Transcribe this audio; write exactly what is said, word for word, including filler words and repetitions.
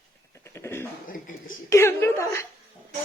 Kiang ta.